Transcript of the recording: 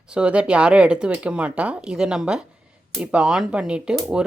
So that யாரும் எடுத்து வைக்க மாட்டா. இதை நம்ம இப்போ ஆன் பண்ணிவிட்டு ஒரு